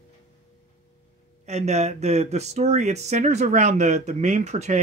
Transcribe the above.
And the story, it centers around the main